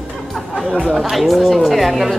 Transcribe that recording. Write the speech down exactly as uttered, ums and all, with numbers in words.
Coisa boa.